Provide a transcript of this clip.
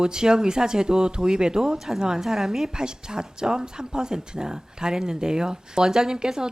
지역의사제도 도입에도 찬성한 사람이 84.3%나 달했는데요. 원장님께서.